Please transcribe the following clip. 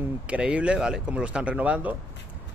Increíble, ¿vale? Como lo están renovando.